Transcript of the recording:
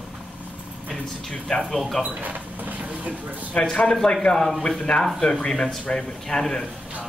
an Institute that will govern it. It's kind of like with the NAFTA agreements, right, with Canada.